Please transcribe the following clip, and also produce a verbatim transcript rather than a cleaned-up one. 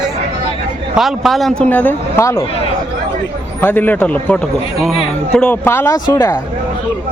పాలు పాలు ఎంత ఉన్నది? పాలు పది లీటర్లు పూటకు. ఆహా. ఇప్పుడు పాలా సూడా?